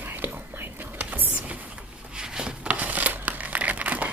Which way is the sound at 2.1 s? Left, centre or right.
Centre.